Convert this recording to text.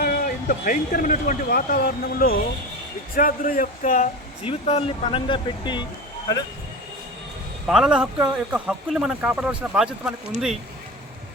ఇంత భయంకరమైనటువంటి వాతావరణంలో విద్యార్థుల యొక్క జీవితాల్ని పణంగా పెట్టి బాలల హక్కు యొక్క హక్కుల్ని మనం కాపాడాల్సిన బాధ్యత మనకు ఉంది.